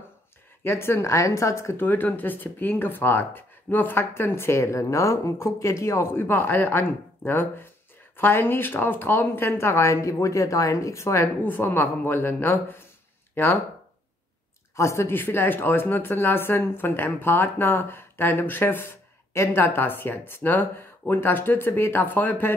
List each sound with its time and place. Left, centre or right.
0.7 s speech: left
1.8 s speech: left
6.1 s speech: left
11.4 s speech: left
14.8 s speech: left